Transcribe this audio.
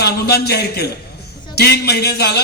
अनुदान जाहीर केलं. 3 महिने झालं.